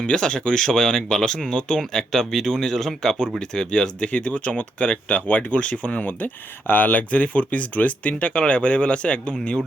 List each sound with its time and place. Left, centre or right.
0.0 s speech: centre